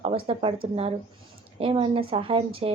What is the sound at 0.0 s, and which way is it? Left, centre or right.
Speech, centre.